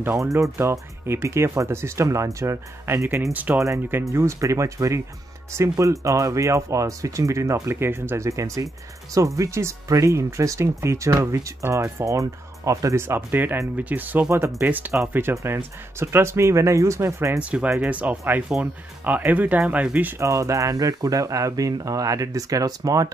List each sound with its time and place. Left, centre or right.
0.2 s speech: right
17.4 s speech: centre
20.2 s speech: right